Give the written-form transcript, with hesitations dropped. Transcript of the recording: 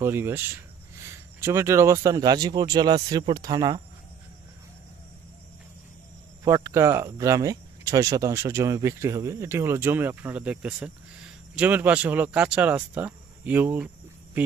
পরিবেশ। জমিটির অবস্থান গাজীপুর জেলা শ্রীপুর থানা পটকা গ্রামে। 6 শতাংশ জমি বিক্রি হবে। এটি হলো জমি, আপনারা দেখতেছেন। জমির পাশে হলো কাঁচা রাস্তা, ইউপি।